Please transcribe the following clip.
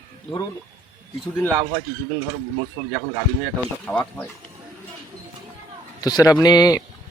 ধরুন কিছুদিন লাভ হয়, কিছুদিন ধরো মোষ যখন গাভীন হয়ে যায় তখন তো খাওয়াতে হয়। তো স্যার, আপনি